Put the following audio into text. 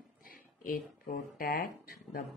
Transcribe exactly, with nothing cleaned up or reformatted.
It protects the